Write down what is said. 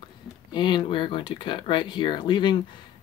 And we're going to cut right here, leaving